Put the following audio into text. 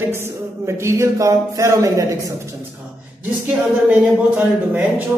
Material का, ferromagnetic substance का, जिसके अंदर मैंने बहुत सारे डोमेन शो।